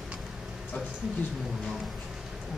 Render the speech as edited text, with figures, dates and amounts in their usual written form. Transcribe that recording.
I think he's more knowledge.